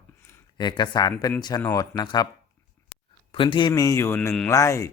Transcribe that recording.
เอกสารเป็นโฉนดนะครับ พื้นที่มีอยู่1ไร่